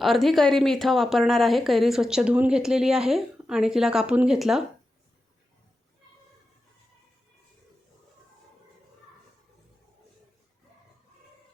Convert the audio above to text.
अर्धी कैरी मी इथं वापरणार आहे. कैरी स्वच्छ धुवून घेतलेली आहे आणि तिला कापून घेतलं.